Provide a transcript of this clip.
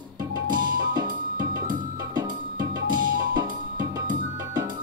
(no speech)